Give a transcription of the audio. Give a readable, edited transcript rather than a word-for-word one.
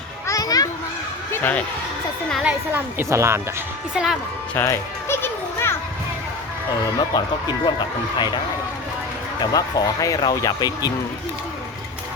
อะไรนะ ใช่ ศาสนาอะไรอิสลาม อิสลามจ้ะ อิสลามเหรอ ใช่ พี่กินหมูไหมอ่ะ เออเมื่อก่อนก็กินร่วมกับคนไทยได้ แต่ว่าขอให้เราอย่าไปกิน